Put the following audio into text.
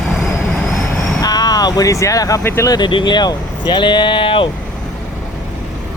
อ้าวมือนี้เสียแล้วครับเพชรเจริญได้ดึงแล้ว เสียแล้ว